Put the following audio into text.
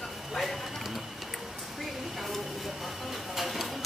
Tapi ini kalau udah matang.